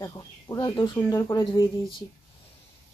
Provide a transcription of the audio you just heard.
দেখো পুরো একদম সুন্দর করে ধুয়ে দিয়েছি।